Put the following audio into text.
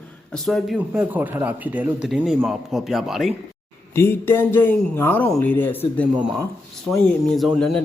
အစွဲပြုမှည့်ခေါ်ထားတာဖြစ်တယ်လို့သတင်းတွေမှာဖော်ပြပါတယ်။ဒီတန်ချိန်9000လေးတဲ့စစ်သင်္ဘောမှာစွမ်းရည်အမြင့်ဆုံးလက်နက်